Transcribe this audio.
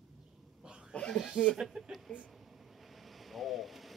No.